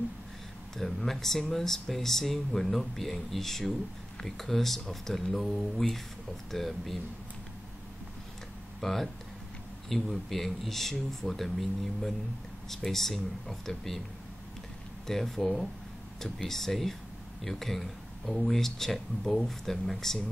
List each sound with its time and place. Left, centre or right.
0.7 s speech: centre
8.8 s speech: centre
15.0 s speech: centre